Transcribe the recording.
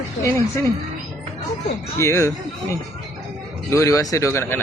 Ni, ni, sini. Ya, ni. Dua dewasa, dua kanak-kanak.